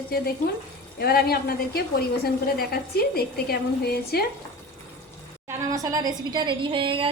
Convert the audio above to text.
দেখুন, এবার আমি আপনাদেরকে পরিবেশন করে দেখাচ্ছি দেখতে কেমন হয়েছে। চানা মশলা রেসিপিটা রেডি হয়ে গেছে।